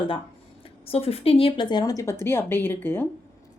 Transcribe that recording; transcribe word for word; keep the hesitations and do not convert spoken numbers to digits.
தான். So fifteen A plus இரநூத்தி பத்து டி அப்படியே இருக்குது.